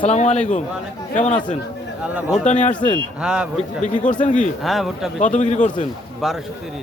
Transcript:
আসসালামু আলাইকুম, কেমন আছেন? ভুট্টা নিয়ে আসছেন? হ্যাঁ, ভুট্টা। বিক্রি করছেন কি? হ্যাঁ, ভুট্টা। কত বিক্রি করছেন? 1230।